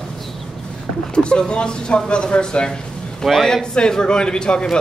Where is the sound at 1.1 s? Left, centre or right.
Left.